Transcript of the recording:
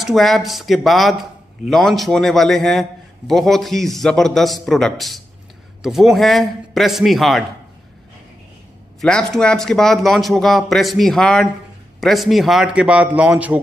To abs के बाद launch होने वाले हैं बहुत ही जबरदस्त प्रोडक्ट्स, तो वो हैं press me hard. Flaps to abs के बाद लॉन्च होगा press me hard, press me hard के बाद लॉन्च होगा।